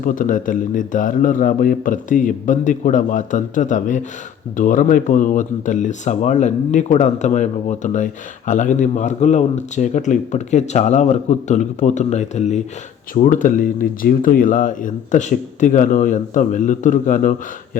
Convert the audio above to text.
పోతున్నాయి తల్లి. నీ దారిలో రాబోయే ప్రతి ఇబ్బంది కూడా వాటంతట అవే దూరమైపోతుంది తల్లి. సవాళ్ళన్నీ కూడా అంతమైపోతున్నాయి. అలాగే నీ మార్గంలో ఉన్న చీకట్లు ఇప్పటికే చాలా వరకు తొలగిపోతున్నాయి తల్లి. చూడు తల్లి, నీ జీవితం ఇలా ఎంత శక్తిగానో, ఎంత వెలుతురుగానో.